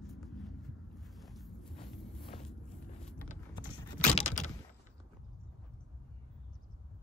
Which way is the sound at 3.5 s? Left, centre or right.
Centre.